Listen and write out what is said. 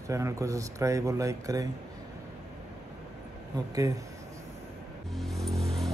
Channel को subscribe और like करें। ओके।